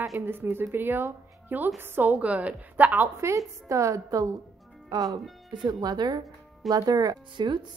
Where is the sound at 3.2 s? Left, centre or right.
Right.